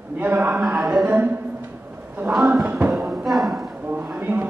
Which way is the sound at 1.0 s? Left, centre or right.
Right.